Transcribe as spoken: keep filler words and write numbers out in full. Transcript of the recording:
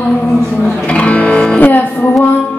Yeah, for one.